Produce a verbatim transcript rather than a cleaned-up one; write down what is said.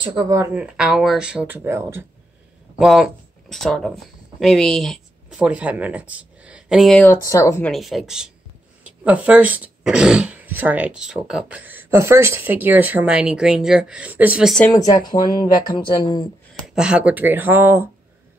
Took about an hour or so to build. Well, sort of. Maybe forty-five minutes. Anyway, let's start with minifigs. But first, sorry, I just woke up. The first figure is Hermione Granger. This is the same exact one that comes in the Hogwarts Great Hall.